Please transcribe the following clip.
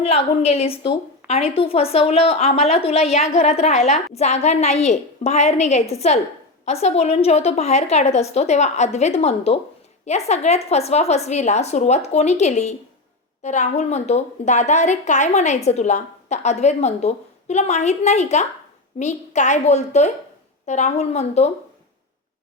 लागून गेलीस तू आणि तू फसवलं आम्हाला, तुला या घरात राहायला जागा नाहीये, बाहेर निघायचं चल. असं बोलून जेव्हा तो बाहेर काढत असतो तेव्हा अद्वैत म्हणतो, या सगळ्यात फसवा फसवीला सुरुवात कोणी केली? तर राहुल म्हणतो, दादा अरे काय म्हणायचं तुला? तर अद्वैत म्हणतो, तुला माहीत नाही का मी काय बोलतोय? तर राहुल म्हणतो,